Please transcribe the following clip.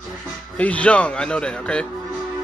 He's young, I know that, okay?